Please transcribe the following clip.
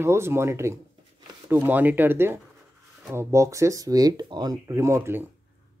House monitoring, to monitor the boxes weight on remotely.